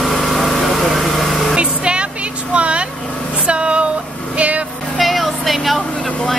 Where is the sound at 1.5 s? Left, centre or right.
Right.